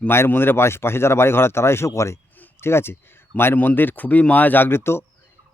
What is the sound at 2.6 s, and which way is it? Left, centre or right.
Speech, left.